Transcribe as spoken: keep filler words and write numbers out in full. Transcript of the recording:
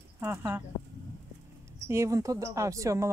Ага. Ей вон туда. А, все, молодец.